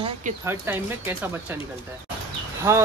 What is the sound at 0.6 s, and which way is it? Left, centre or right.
Speech, centre.